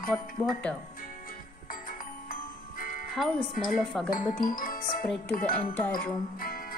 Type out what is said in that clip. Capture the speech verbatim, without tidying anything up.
Hot water. How the smell of agarbatti spread to the entire room.